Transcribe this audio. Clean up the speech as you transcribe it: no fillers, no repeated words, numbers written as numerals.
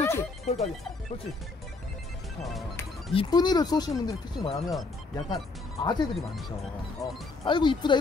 그렇지. 거기까지. 그렇지. 이쁜이를 쏘시는 분들의 특징이 뭐냐면 약간 아재들이 많죠. 아이고 이쁘다.